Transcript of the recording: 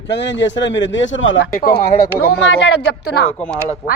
నేను చేస్తారా? మీరు ఎందుకు చేస్తారు మళ్ళీ? ఎక్కువ మాట్లాడకు. నువ్వు మాట్లాడకు చెప్తున్నా. ఎక్కువ మాట్లాడకు.